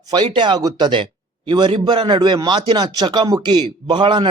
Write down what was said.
ಫೈಟೇ ಆಗುತ್ತದೆ. ಇವರಿಬ್ಬರ ನಡುವೆ ಮಾತಿನ ಚಕಮಕಿ ಬಹಳ.